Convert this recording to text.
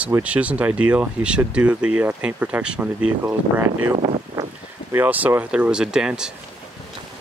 Which isn't ideal. You should do the paint protection when the vehicle is brand new. We also, there was a dent.